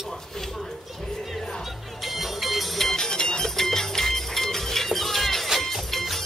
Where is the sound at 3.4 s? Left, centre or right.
Centre.